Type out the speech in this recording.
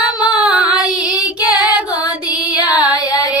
माई के गोदिया। अरे।